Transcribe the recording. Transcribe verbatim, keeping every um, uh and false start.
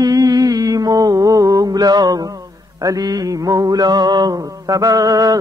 مولا علی مولا. سبب.